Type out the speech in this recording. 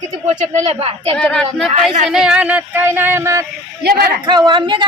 किती बोचकलेलं आहे बा त्यांच्या घरातनं पैसे नाही आणत, काय नाही आणत. हे बघा. खाऊ आम्ही.